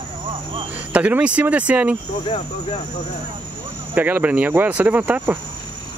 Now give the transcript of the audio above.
Tá vindo uma em cima descendo, hein? Tô vendo, tô vendo, tô vendo. Pega ela, Breninha, agora, só levantar, pô.